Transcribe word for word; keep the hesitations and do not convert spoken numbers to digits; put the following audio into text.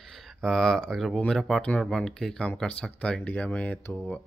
अगर वो मेरा पार्टनर बन के काम कर सकता है इंडिया में तो।